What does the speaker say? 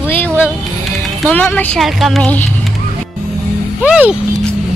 We will mamamasyal kami. Hey!